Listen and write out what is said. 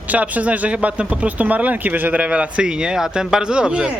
Trzeba przyznać, że chyba ten po prostu Marlenki wyszedł rewelacyjnie, a ten bardzo dobrze. Nie.